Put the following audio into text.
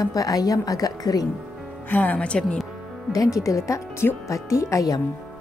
Sampai ayam agak kering. Ha, macam ni. Dan kita letak cube pati ayam.